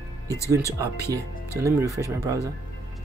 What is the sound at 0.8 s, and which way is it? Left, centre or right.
Speech, centre.